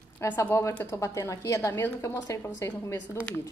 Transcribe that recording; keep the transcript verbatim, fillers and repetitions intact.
Essa abóbora que eu tô batendo aqui é da mesma que eu mostrei pra vocês no começo do vídeo.